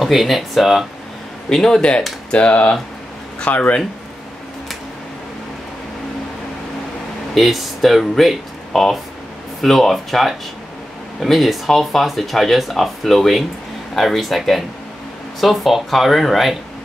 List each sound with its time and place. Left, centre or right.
0.0 s speech: centre
1.5 s speech: centre; by 3.8 s left
7.3 s speech: centre